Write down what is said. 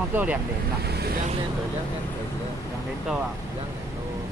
做2年了。 2年多，2年多。 2年多啊。 2年多。